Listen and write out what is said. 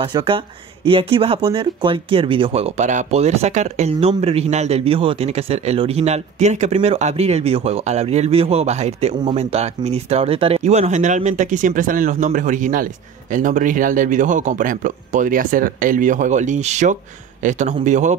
Espacio acá, y aquí vas a poner cualquier videojuego. Para poder sacar el nombre original del videojuego tiene que ser el original. Tienes que primero abrir el videojuego. Al abrir el videojuego vas a irte un momento al administrador de tareas. Y bueno, generalmente aquí siempre salen los nombres originales. El nombre original del videojuego, como por ejemplo podría ser el videojuego Link Shock. Esto no es un videojuego.